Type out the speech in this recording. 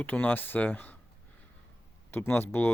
Тут у нас було.